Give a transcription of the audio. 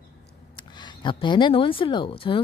옆에는 온슬로우.